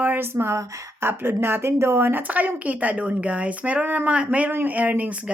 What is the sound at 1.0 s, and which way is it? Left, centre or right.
Speech, right.